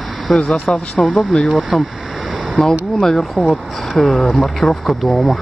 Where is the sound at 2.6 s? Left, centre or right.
Centre.